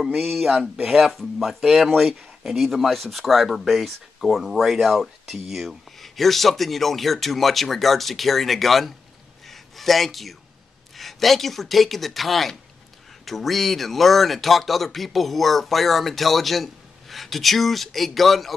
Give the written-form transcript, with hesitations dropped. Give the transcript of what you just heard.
Me on behalf of my family and even my subscriber base, going right out to you. Here's something you don't hear too much in regards to carrying a gun. Thank you. Thank you for taking the time to read and learn and talk to other people who are firearm intelligent, to choose a gun.